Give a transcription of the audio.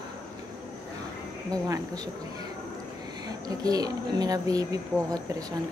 भगवान का शुक्रिया, क्योंकि मेरा बेबी बहुत परेशान।